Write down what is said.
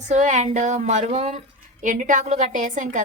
And మరువం ఎండుటాకులు గట్ట వేసాం కదా.